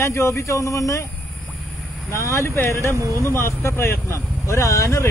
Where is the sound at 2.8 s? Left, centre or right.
Right.